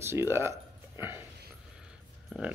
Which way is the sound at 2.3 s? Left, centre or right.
Centre.